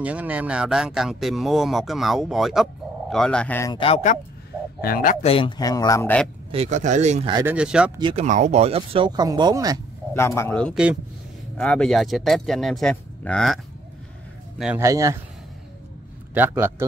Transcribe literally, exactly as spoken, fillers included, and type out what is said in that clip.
Những anh em nào đang cần tìm mua một cái mẫu bội úp gọi là hàng cao cấp, hàng đắt tiền, hàng làm đẹp thì có thể liên hệ đến cho shop với cái mẫu bội úp số không bốn này, làm bằng lưỡng kim. À, bây giờ sẽ test cho anh em xem. Đó, anh em thấy nha, rất là cứng.